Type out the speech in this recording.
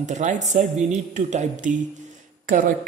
On the right side we need to type the correct